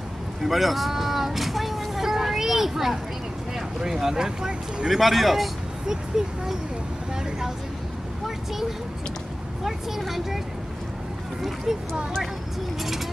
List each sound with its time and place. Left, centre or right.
0.4 s a sound: centre
3.5 s speech: centre
4.8 s speech: centre
5.9 s speech: centre
9.7 s speech: centre